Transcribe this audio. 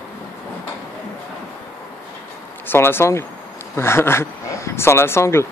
Sans la sangle? Sans la sangle?